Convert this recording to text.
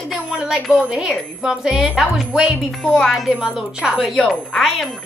Didn't want to let go of the hair, you feel what I'm saying? That was way before I did my little chop. But yo, I am